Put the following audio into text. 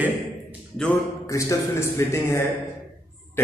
जो crystal field splitting है।